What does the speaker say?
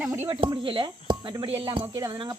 முடி வெட்ட முடியல, மற்றபடி எல்லாம் ஓகே. இதை வந்து நாங்கள்.